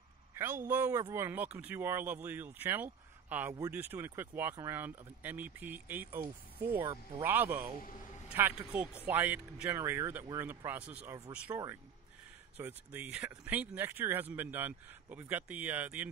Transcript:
Hello everyone, and welcome to our lovely little channel. We're just doing a quick walk around of an MEP 804 Bravo tactical quiet generator that we're in the process of restoring. So it's the paint and exterior hasn't been done, but we've got the